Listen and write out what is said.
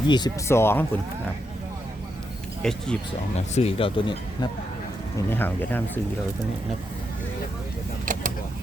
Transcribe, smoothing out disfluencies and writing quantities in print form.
22คุณนะ H22นะซื้ออีกแล้วตัวนี้นะครับ นี่ในห่างเวียดนามซื้ออีกแล้วตัวนี้นะครับ